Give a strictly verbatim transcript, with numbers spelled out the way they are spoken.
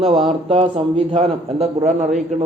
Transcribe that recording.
വാർത്താ സംവിധാനം എന്താ ഖുർആൻ അറിയിക്കുന്നത്?